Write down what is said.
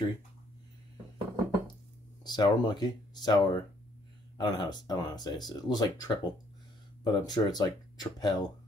Sour Monkey, sour. I don't know how to say this. It looks like triple, but I'm sure it's like Tripel.